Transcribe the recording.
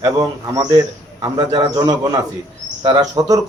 এবং আমরা যারা জনগণ আছি তারা সতর্ক।